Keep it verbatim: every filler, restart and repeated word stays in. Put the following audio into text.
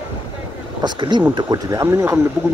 Parce que lii mënut a continuer. Am na ñoo xam ne bëgguñu.